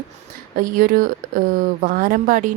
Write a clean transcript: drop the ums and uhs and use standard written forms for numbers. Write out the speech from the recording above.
ഈ ഒരു വാനമ്പാടി.